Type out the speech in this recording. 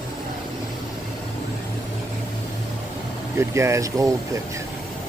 Good guys, gold pick.